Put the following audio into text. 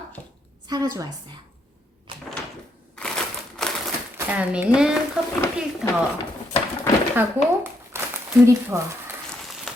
사가지고 왔어요. 그 다음에는 커피 필터 하고 dripper.